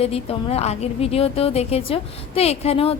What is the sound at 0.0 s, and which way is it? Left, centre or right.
A woman's voice, left.